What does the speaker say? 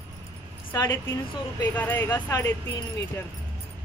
350 रुपये का रहेगा, 3.5 मीटर।